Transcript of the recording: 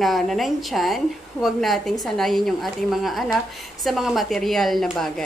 Na nandyan, huwag nating sanayin yung ating mga anak sa mga material na bagay.